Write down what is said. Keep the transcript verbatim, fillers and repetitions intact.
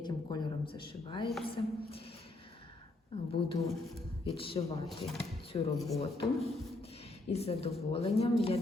Яким кольором зашивається. Буду відшивати цю роботу із задоволенням. Я